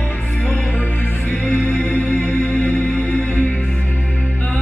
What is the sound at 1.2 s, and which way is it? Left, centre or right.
Music, left.